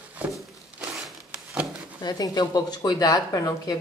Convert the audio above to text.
Né? Tem que ter um pouco de cuidado para não quebrar.